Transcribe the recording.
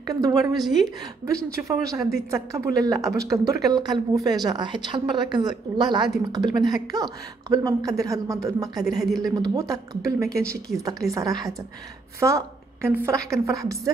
كندور وجهي باش نشوفها واش غادي يتثقب ولا لا، باش كندور كنلقى المفاجأة. حيت شحال مرة والله العظيم قبل من هكا، قبل ما نبقى ندير هاد المقادير هذه اللي مضبوطة، قبل ما كان شي كيصدق لي صراحة. فكنفرح بزاف.